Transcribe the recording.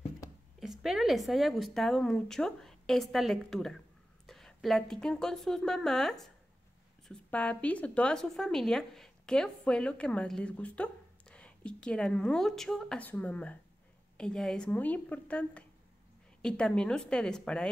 Espero les haya gustado mucho esta lectura. Platiquen con sus mamás, sus papis o toda su familia qué fue lo que más les gustó. Y quieran mucho a su mamá. Ella es muy importante. Y también ustedes para